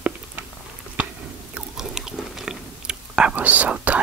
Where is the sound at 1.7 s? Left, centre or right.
Centre.